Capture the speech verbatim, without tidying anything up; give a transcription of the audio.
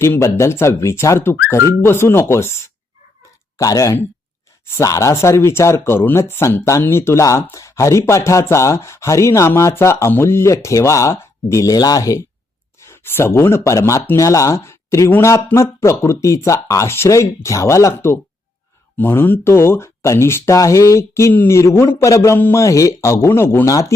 गोष्टींबद्दलचा विचार तू करीत बसू नकोस, कारण सारासार विचार करूनच संतांनी तुला हरिपाठाचा, हरिनामाचा अमूल्य ठेवा दिलेला आहे. सगुण परमात्म्याला त्रिगुणात्मक प्रकृतीचा आश्रय घ्यावा लागतो, म्हणून तो कनिष्ठ आहे की निर्गुण परब्रह्म हे अगुण गुणाती.